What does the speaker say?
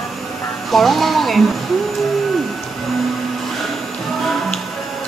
말랑말랑해.